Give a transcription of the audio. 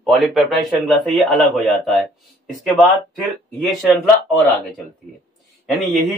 Polypeptide श्रृंखला से ये अलग हो जाता है। इसके बाद फिर ये श्रृंखला और आगे चलती है, यानी यही।